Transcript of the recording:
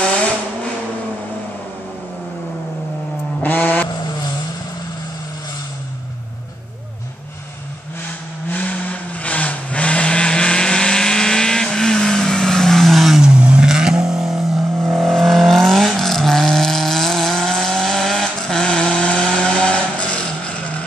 (no speech)